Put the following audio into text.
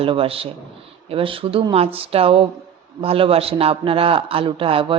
ভালোবাসে। এবার শুধু মাছটাও ভালোবাসে না, আপনারা আলুটা অ্যাভয়েড।